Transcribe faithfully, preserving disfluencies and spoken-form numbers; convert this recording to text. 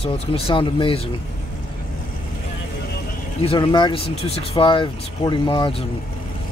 So it's gonna sound amazing. These are the Magnuson two six five supporting mods and.